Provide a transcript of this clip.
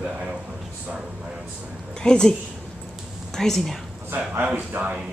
That I don't like start with my own sniper. Crazy. Crazy now. I always die.